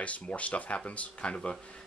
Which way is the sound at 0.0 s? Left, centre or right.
Left.